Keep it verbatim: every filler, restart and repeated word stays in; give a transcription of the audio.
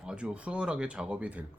아주 수월하게 작업이 될.